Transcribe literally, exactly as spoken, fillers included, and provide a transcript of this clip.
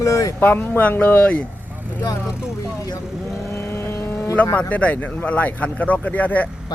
เลย ปั๊มเมืองเลย สุดยอดรถตู้ วี พี ครับ อืมแล้วมาแต่ใดเนี่ยหลายคันกระดอกกระเดียแท้